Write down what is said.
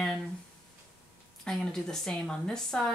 And I'm going to do the same on this side.